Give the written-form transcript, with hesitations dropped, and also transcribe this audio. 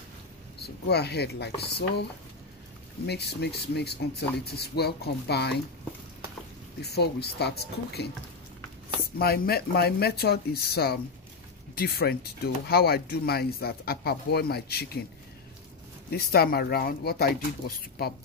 So go ahead like so. Mix, mix, mix until it is well combined before we start cooking. My method is different though. How I do mine is that I parboil my chicken. This time around, what I did was to